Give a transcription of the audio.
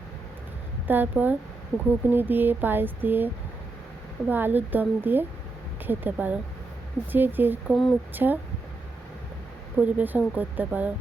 তারপর ঘুগনি দিয়ে, পায়েস দিয়ে বা আলুর দম দিয়ে খেতে পারো। যে যেরকম ইচ্ছা পরিবেশন করতে পারো।